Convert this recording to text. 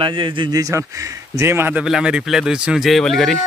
ଯେ ଯାଇଛନ୍ ଜୟ ମହାଦେବ ବୋଲେ ଆମେ ରିପ୍ଲାଏ ଦଉଛୁଁ ଜୟ ବୋଲିକରି।